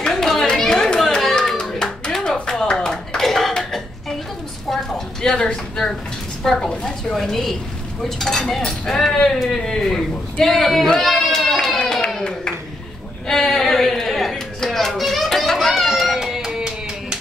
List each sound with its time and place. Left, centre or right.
0.1 s children playing: centre
0.6 s chatter: centre
1.2 s hands: centre
1.6 s clapping: centre
4.6 s a sound: centre
5.3 s a woman's voice: centre
14.3 s children playing: centre